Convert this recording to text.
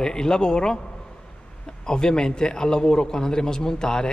Il lavoro, ovviamente al lavoro quando andremo a smontare.